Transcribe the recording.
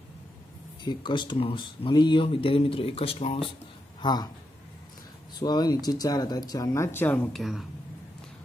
એક અષ્ટમાંશ મળી ગયો વિદ્યાર્થી મિત્રો, એક અષ્ટમાંશ. હા, શું આવે? નીચે 4 હતા, 4ના 4 મૂક્યા હતા.